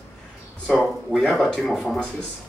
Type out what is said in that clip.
So we have a team of pharmacists.